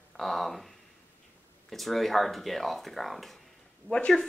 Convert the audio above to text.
It's really hard to get off the ground. What's your